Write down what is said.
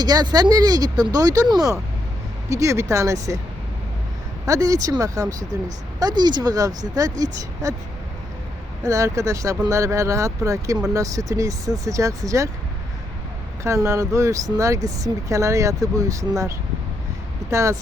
Gel, sen nereye gittin? Doydun mu? Gidiyor bir tanesi. Hadi için bakalım sütünüzü. Hadi iç bakalım süt. Hadi iç. Hadi. Hadi arkadaşlar, bunları ben rahat bırakayım. Bunlar sütünü içsin sıcak sıcak. Karnlarını doyursunlar. Gitsin bir kenara yatıp uyusunlar. Bir tanesi.